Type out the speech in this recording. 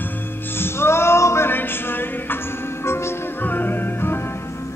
So many trains to ride.